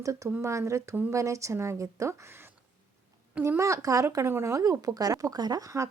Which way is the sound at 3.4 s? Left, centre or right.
Right.